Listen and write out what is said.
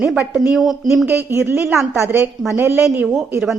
But ನೀವು ನಿಮಗೆ ಇರಲಿಲ್ಲ ಅಂತಾದರೆ ಮನೆಯಲ್ಲೇ ನೀವು ಇರುವಂಥ.